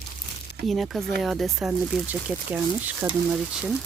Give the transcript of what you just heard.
Yine kaz ayağı desenli bir ceket gelmiş kadınlar için.